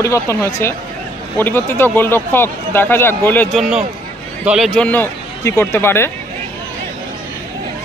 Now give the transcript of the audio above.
পরিবর্তন হয়েছে, পরিবর্তিত গোলরক্ষক, দেখা যাক গোলের জন্য দলের জন্য কি করতে পারে।